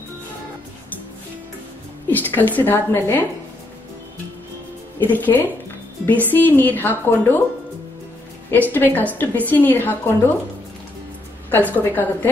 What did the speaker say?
ಇಷ್ಟು ಕಲಸಿದಾದ್ಮೇಲೆ ಇದಕ್ಕೆ ಬಿಸಿ ನೀರು ಹಾಕ್ಕೊಂಡು, ಎಷ್ಟು ಬೇಕಷ್ಟು ಬಿಸಿ ನೀರು ಹಾಕ್ಕೊಂಡು ಕಲ್ಸ್ಕೋಬೇಕಾಗುತ್ತೆ.